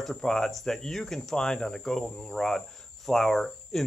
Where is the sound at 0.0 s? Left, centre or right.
Centre.